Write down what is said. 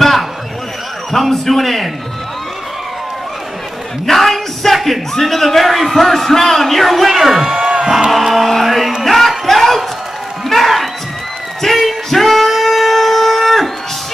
Bout comes to an end. 9 seconds into the very first round, your winner by knockout, Matt Danger.